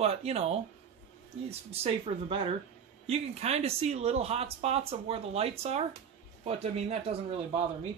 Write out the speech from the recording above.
But, you know, it's safer the better. You can kind of see little hot spots of where the lights are, but, I mean, that doesn't really bother me.